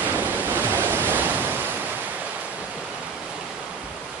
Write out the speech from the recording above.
(no speech)